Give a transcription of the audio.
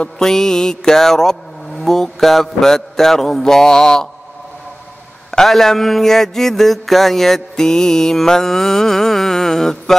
يعطيك ربك فترضى. ألم يجدك يتيما.